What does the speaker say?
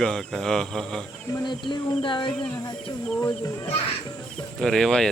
મને એટલી ઊંઘ આવે છે ને, સાચું, બહુ જ ઊંઘ આવે. તો રેવાય.